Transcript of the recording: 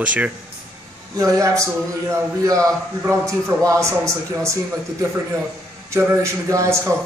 This year. Yeah, absolutely. You know, we've been on the team for a while, so it's like, you know, seeing like the different, you know, generation of guys come.